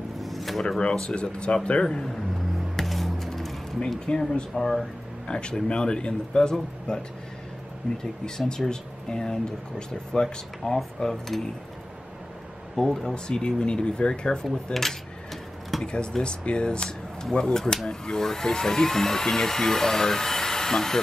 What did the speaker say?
Whatever else is at the top there. The main cameras are actually mounted in the bezel, but when you take the sensors and of course their flex off of the old LCD, we need to be very careful with this because this is what will prevent your Face ID from working if you are not careful.